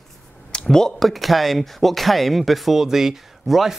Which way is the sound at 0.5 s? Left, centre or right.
Centre.